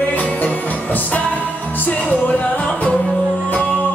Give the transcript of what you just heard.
Basta siguro ako.